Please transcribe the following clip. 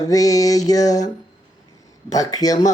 వేయ. భక్ష్యమ.